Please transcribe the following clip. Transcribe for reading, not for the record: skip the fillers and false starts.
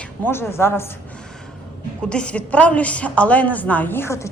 Може, зараз кудись відправлюся, але я не знаю, їхати.